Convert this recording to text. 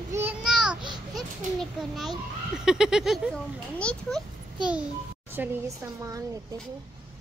चलिए सामान लेते हैं।